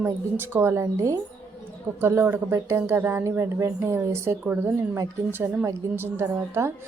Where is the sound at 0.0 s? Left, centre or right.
Right.